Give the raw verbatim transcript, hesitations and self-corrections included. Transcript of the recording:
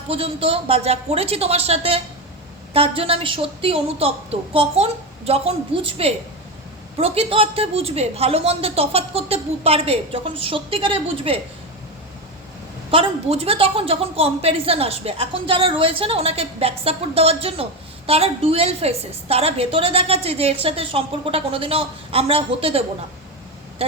পর্যন্ত বা যা করেছি তোমার সাথে, তার জন্য আমি সত্যি অনুতপ্ত। কখন? যখন বুঝবে, প্রকৃত অর্থে বুঝবে, ভালো মন্দে তফাৎ করতে পারবে, যখন সত্যিকারে বুঝবে। কারণ বুঝবে তখন যখন কম্প্যারিজন আসবে। এখন যারা রয়েছে না ওনাকে ব্যাক সাপোর্ট দেওয়ার জন্য, তারা ডুয়েল ফেসেস। তারা ভেতরে দেখাচ্ছে যে এর সাথে সম্পর্কটা কোনোদিনও আমরা হতে দেবো না। তাই।